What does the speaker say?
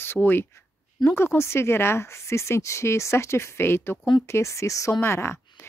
Possui, nunca conseguirá se sentir satisfeito com o que se somará.